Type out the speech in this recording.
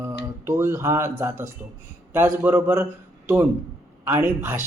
तोल हा जात असतो. त्याचबरोबर तोंड आणि भाषा.